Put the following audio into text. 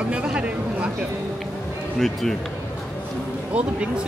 I've never had anything like it. Me too. All the bingsu.